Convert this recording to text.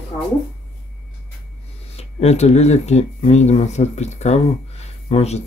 Kavu. Eto ljudjaki, mi idemo sad pit kavu. Možete.